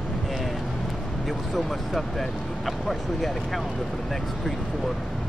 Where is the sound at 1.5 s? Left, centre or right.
Centre.